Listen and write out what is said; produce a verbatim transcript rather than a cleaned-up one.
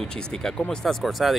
Luchística. ¿Cómo estás, Corsade?